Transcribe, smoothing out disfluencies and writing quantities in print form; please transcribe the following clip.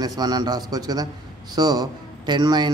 1 అని రాసుకోవచ్చు కదా. సో 10.